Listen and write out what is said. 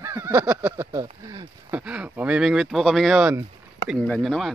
Mamimingwit po kami ngayon. Tingnan nyo naman.